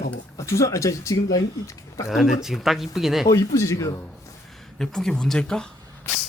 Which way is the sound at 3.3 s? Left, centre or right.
Left.